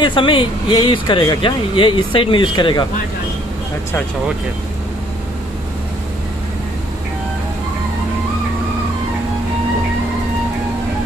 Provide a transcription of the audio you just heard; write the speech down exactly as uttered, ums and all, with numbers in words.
समय ये यूज़ करेगा क्या? ये इस साइड में यूज़ करेगा? अच्छा अच्छा, ओके।